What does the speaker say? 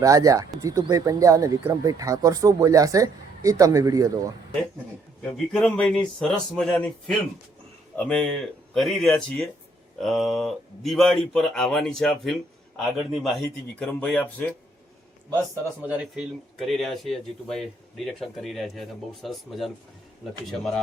રાજા જીતુભાઈ પંડ્યા અને વિક્રમભાઈ ઠાકોર શું બોલ્યા છે એ તમે વિડીયો જોવો. કે વિક્રમભાઈની સરસ મજાની ફિલ્મ અમે કરી રહ્યા છીએ. દિવાળી પર આવવાની છે આ ફિલ્મ. આગળની માહિતી વિક્રમભાઈ આપશે. બસ, સરસ મજાની ફિલ્મ કરી રહ્યા છીએ. જીતુભાઈ ડિરેક્શન કરી રહ્યા છે અને બહુ સરસ મજાનું લખ્યું છે મારા.